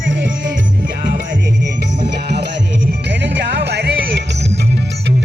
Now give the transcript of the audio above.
நெளிஞ்சா வரி, நிமிர்ந்தா வரி, நெளிஞ்சா வரி.